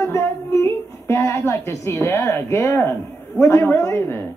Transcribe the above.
Isn't that neat? Yeah, I'd like to see that again. Would you really?